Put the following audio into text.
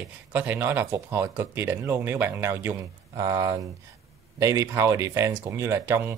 Có thể nói là phục hồi cực kỳ đỉnh luôn nếu bạn nào dùng Daily Power Defense cũng như là trong.